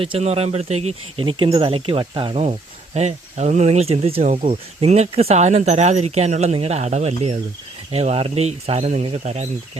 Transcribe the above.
വെച്ചെന്ന് പറയുമ്പോഴത്തേക്ക് എനിക്കെന്ത് തലയ്ക്ക് വട്ടാണോ? അതൊന്ന് നിങ്ങൾ ചിന്തിച്ച് നോക്കൂ. നിങ്ങൾക്ക് സാധനം തരാതിരിക്കാനുള്ള നിങ്ങളുടെ അടവല്ലേ അത്? വാറണ്ടി സാധനം നിങ്ങൾക്ക് തരാതിരിക്കാൻ.